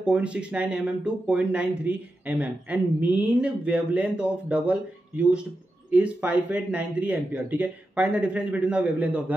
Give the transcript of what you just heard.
0.69 mm to 0.93 mm and mean wavelength of double used is 5893 ampere, ठीक है। Find the difference between the wavelength of the.